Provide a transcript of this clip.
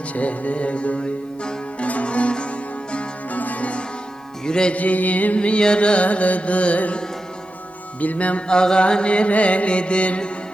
İçeri koy. Yüreğim yaralıdır, bilmem ağa nerelidir.